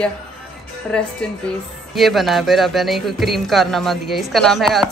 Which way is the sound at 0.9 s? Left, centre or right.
Centre.